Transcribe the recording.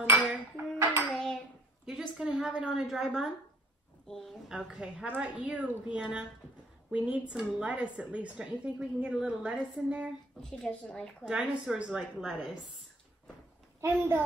On there? You're just gonna have it on a dry bun? Yeah. Okay, how about you, Vienna? We need some lettuce at least. Don't you think we can get a little lettuce in there? She doesn't like lettuce. Dinosaurs like lettuce. And